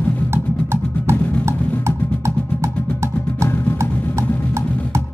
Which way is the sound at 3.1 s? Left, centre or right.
Left.